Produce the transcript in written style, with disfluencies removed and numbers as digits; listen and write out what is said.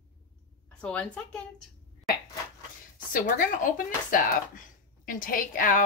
So 1 second. Okay, so we're gonna open this up and take out.